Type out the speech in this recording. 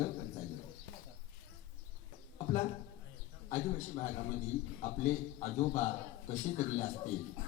पण चालेल. आपला आदिवासी भागामध्ये आपले आजोबा कसे जगले असतील?